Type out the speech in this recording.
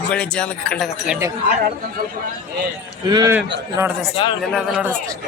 ಹುಬ್ಬಳ್ಳಿ ಜಾಲಕ್ಕೆ ಕಂಡಾಗತ್ತ ಗಡ್ಡೆ. ನೋಡ್ ದೋಸ್ತ, ಇಲ್ಲೆಲ್ಲ ಅದ ನೋಡ್ ದೋಸ್ತ.